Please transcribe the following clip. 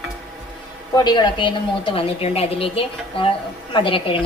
പൊടികളൊക്കെ ഒന്ന് മൂത്ത് വന്നിട്ടുണ്ട്. അതിലേക്ക് മധുരക്കിഴങ്ങ്.